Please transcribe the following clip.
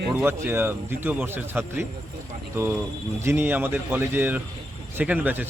পড়ুয়া দ্বিতীয় বর্ষের ছাত্রী, তো যিনি আমাদের কলেজের সেকেন্ড ব্যাচের।